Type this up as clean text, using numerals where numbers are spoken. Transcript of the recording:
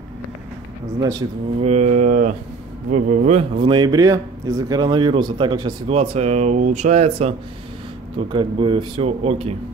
Значит, в ноябре из-за коронавируса, так как сейчас ситуация улучшается, то как бы все окей.